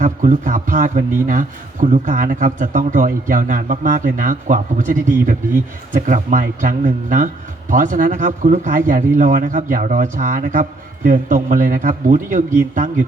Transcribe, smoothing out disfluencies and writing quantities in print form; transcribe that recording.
ครับคุณลูกค้าพลาดวันนี้นะ คุณลูกค้านะครับจะต้องรออีกยาวนานมากๆเลยนะ กว่าโปรโมชั่นดีๆแบบนี้จะกลับมาอีกครั้งหนึ่งนะ เพราะฉะนั้นนะครับคุณลูกค้าอย่ารีรอนะครับ อย่ารอช้านะครับ เดินตรงมาเลยนะครับบูธนิยมยีนตั้งอยู่